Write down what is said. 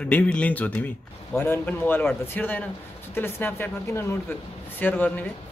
David Lynch हो तिमी। भन्यो भने पनि मोबाइलबाट त छिर्दैन। सो त्यसले स्न्यापच्याटमा किन नुड सेयर गर्ने बे?